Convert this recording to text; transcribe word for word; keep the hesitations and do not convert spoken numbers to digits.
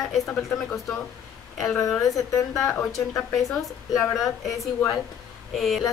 Esta paleta me costó alrededor de setenta, ochenta pesos. La verdad es igual. Eh, las